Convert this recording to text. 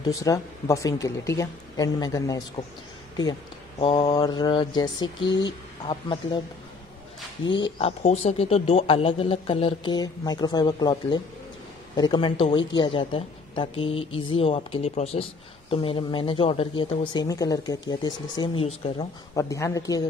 दूसरा बफिंग के लिए, ठीक है, एंड में करना है इसको, ठीक है। और जैसे कि आप मतलब ये आप हो सके तो दो अलग अलग कलर के माइक्रोफाइबर क्लॉथ ले, रिकमेंड तो वही किया जाता है ताकि इजी हो आपके लिए प्रोसेस। तो मैंने जो ऑर्डर किया था वो सेम ही कलर का किया था, इसलिए सेम यूज़ कर रहा हूँ। और ध्यान रखिएगा।